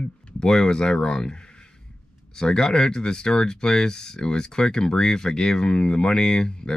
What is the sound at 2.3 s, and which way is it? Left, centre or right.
Speech, centre.